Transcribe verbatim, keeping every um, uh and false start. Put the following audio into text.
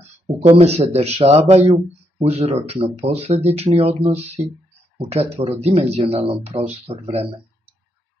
U kome se dešavaju uzročno-posledični odnosi u četvorodimenzionalnom prostoru vremenu.